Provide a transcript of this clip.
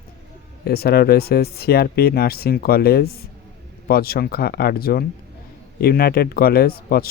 এছাড়াও রয়েছে CRP nursing college, পদ সংখ্যা 8 জন। ইউনাইটেড কলেজ, পদ।